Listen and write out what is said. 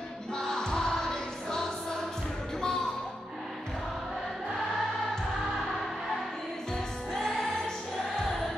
My heart is oh so true. Come on. Is a special.